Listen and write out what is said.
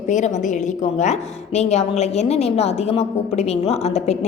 பேரை வந்து எழுதிக்கோங்க. நீங்கள் அவங்கள என்ன நேமில் அதிகமாக கூப்பிடுவீங்களோ அந்த பெட்.